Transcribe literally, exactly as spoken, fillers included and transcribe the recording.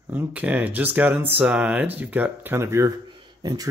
Okay, just got inside. You've got kind of your entry.